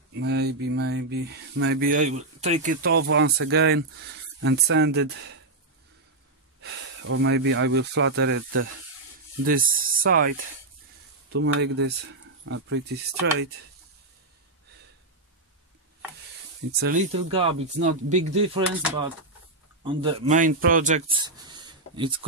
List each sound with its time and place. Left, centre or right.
0.1 s speech: right
6.6 s speech: right
11.3 s speech: right
16.8 s speech: centre